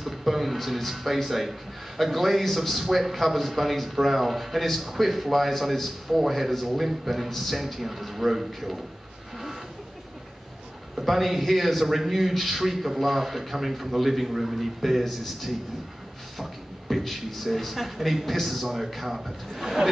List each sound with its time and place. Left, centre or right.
0.0 s a man's voice: centre
11.0 s a man's voice: centre
16.3 s beatboxing: centre
17.0 s a man's voice: centre